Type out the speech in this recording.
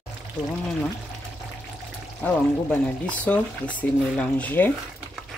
Tozomona awa nguba na biso ese mélange.